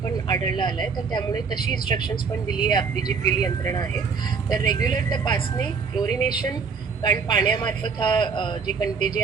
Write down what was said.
पण आढळलं आलं आहे. तर त्यामुळे तशी इन्स्ट्रक्शन्स पण दिली आहे आपली जी फील्ड यंत्रणा आहे. तर रेग्युलर तपासणी, क्लोरिनेशन, कारण पाण्यामार्फत हा जे कंटेजियन.